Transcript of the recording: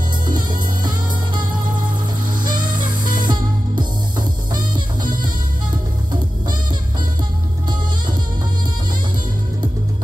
(no speech)